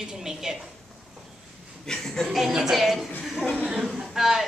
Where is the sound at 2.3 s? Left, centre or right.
Centre.